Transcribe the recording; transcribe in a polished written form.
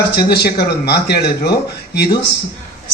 ಚಂದ್ರಶೇಖರ್ ಒಂದು ಮಾತು ಹೇಳಿದ್ರು, ಇದು.